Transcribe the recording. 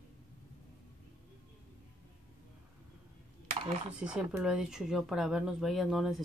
Eso sí, siempre lo he dicho yo, para vernos bellas no necesitamos.